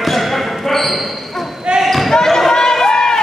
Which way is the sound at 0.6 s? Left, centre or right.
Centre.